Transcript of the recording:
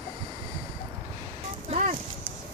Bas.